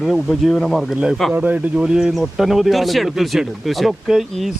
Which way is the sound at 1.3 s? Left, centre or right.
Right.